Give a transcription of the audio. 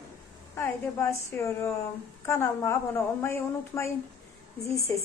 Haydi başlıyorum. Kanalıma abone olmayı unutmayın. Zil sesi.